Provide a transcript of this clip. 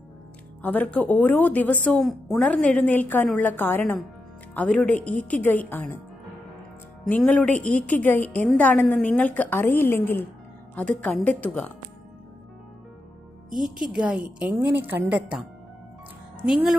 അവർക്ക് ഓരോ ദിവസവും ഉണർന്നെഴുന്നേൽക്കാനുള്ള കാരണം അവരുടെ ഈക്കിഗൈ ആണ്. നിങ്ങളുടെ ഈക്കിഗൈ എന്താണെന്ന് നിങ്ങൾക്ക് അറിയില്ലെങ്കിൽ അത് കണ്ടെത്തുക. ഈക്കിഗൈ എങ്ങനെ കണ്ടെത്താം?